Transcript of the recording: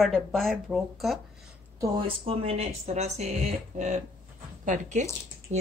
डब्बा है ब्रोक का, तो इसको मैंने इस तरह से करके ये।